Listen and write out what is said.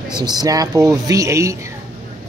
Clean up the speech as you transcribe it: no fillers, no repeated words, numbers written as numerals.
Some Snapple V8.